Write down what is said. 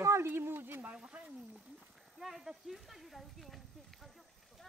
리무진 말고 하얀 리무진? 야, 나 지금까지 나 여기 오늘.